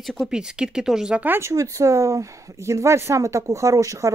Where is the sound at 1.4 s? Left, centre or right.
Right.